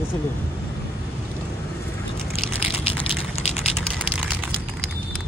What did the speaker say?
Sulu.